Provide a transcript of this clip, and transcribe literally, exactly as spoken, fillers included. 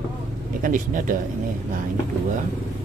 Ini kan di sini ada ini. Nah, ini dua.